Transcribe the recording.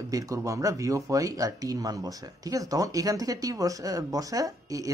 বের করবো আমরা V of Y আর টির মান বসে, ঠিক আছে? তখন এখান থেকে টি বসে এই।